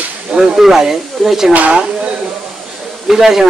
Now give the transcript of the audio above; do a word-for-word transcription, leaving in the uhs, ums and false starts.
တွေ့ပါတယ်။ တွေ့တဲ့အချိန်မှာ ပြီးတဲ့အချိန်